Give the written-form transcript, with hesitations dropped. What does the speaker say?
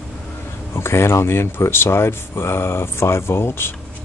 Okay, and on the input side, 5 volts.